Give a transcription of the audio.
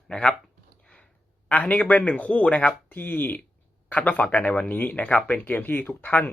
นะครับ อ่ะนี่ก็เป็นหนึ่งคู่นะครับที่คัดมาฝากกันในวันนี้นะครับ เป็นเกมที่ทุกท่าน